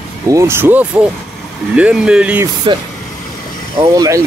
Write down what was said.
ونشوفوا le مليف هو مع.